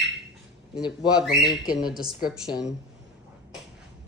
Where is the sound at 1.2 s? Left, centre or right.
Centre.